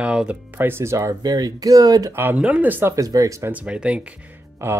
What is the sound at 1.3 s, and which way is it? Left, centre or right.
Speech, right.